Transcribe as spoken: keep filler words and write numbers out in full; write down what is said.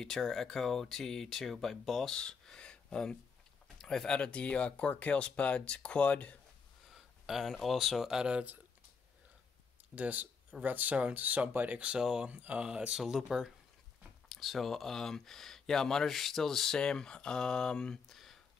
Terror Echo T two by Boss. Um, I've added the uh, Korg Kaoss Pad Quad and also added this Red Sound Soundbite X L. Uh, it's a looper. So um, yeah, monitor's still the same. Um,